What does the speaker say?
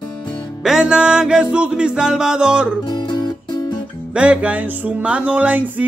Ven a Jesús mi Salvador, deja en su mano la insignia.